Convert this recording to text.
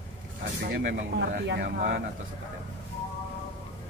Artinya memang udah nyaman atau seperti apa?